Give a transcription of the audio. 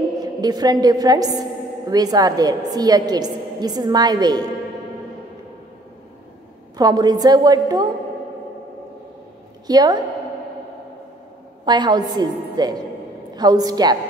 Different different ways are there. See here kids, this is my way. From reservoir to here, my house is there, house tap.